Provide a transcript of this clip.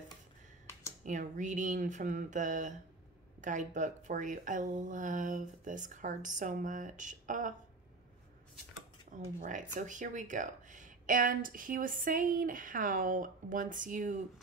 You know, reading from the guidebook for you. I love this card so much. Oh. All right, so here we go. And he was saying how once you